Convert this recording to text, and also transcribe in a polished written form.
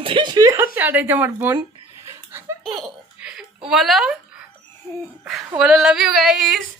শুয়ে আছে। আর এই যে আমার বোন, বলো বলো love you guys.